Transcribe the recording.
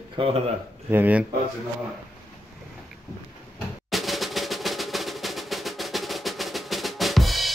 ¿Cómo andás? Bien, bien. Pase nomás.